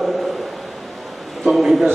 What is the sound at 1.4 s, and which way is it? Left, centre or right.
Speech, centre.